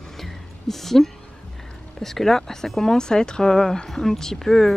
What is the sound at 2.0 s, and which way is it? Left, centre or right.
Speech, centre.